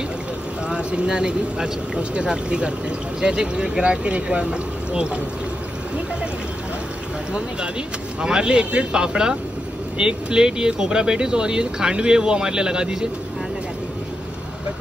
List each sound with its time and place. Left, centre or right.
0.7 s speech: right
8.2 s speech: right